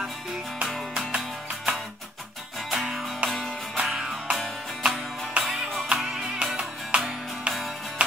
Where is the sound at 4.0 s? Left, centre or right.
Centre.